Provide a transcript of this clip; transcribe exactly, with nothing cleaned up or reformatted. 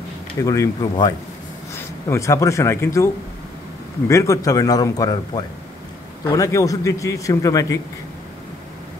এগুলো ইমপ্রুভ হয় এবং সাপারেশন হয়, কিন্তু বের করতে হবে নরম করার পরে। তো ওনাকে ওষুধ দিচ্ছি সিমটোম্যাটিক।